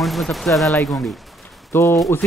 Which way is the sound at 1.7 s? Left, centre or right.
Left.